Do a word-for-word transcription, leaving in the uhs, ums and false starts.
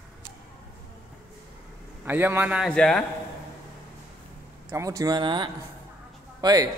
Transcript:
Ayah mana aja? Kamu di mana? Woi.